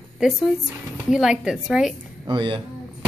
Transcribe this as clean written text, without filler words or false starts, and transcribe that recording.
This one's, you like this, right? Oh, yeah.